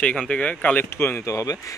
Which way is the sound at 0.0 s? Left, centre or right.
Centre.